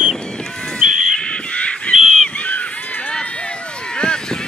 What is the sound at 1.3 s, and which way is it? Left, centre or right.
Crow, left.